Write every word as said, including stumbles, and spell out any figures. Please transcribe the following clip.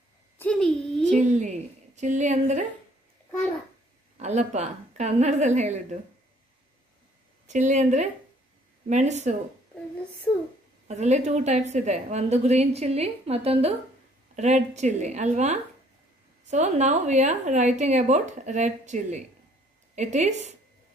Chili. Chilli. Chilli ಅಂದರೆ? ಖಾರ. ಅಲ್ಲಪ್ಪ, ಕನ್ನಡದಲ್ಲಿ ಹೇಳಿದ್ದು. ಚಿಲ್ಲಿ ಅಂದರೆ ಮೆಣಸು. ಮೆಣಸು. ಅದರಲ್ಲಿ ಟೂ ಟೈಪ್ಸ್ ಇದೆ, ಒಂದು ಗ್ರೀನ್ ಚಿಲ್ಲಿ, ಮತ್ತೊಂದು ರೆಡ್ ಚಿಲ್ಲಿ ಅಲ್ವಾ? ಸೊ ನಾವು we are writing about red chilli. It is.